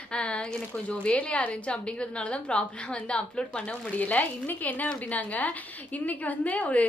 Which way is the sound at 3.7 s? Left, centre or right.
Left.